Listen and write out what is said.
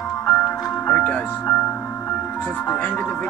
Alright guys, since the end of the video.